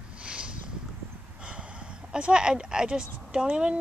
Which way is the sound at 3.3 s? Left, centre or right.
Centre.